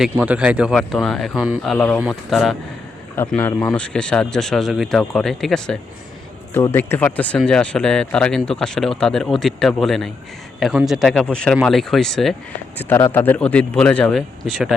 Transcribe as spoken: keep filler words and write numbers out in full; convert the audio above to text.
ঠিক মতো খাইতেও পারতো না। এখন আল্লাহর রহমতে তারা আপনার মানুষকে সাহায্য সহযোগিতাও করে, ঠিক আছে। তো দেখতে পারতেছেন যে আসলে তারা কিন্তু আসলে তাদের অতীতটা ভুলে নাই। এখন যে টাকা পয়সার মালিক হয়েছে, যে তারা তাদের অতীত ভুলে যাবে বিষয়টা।